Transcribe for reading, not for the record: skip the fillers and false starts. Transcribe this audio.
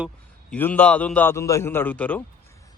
ఇది ఉందా, అది ఉందా, అది ఉందా, ఇది ఉందా అడుగుతారు.